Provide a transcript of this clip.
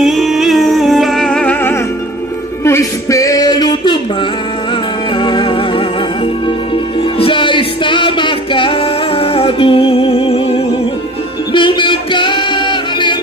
Lua no espelho do mar já está marcado no meu calendário.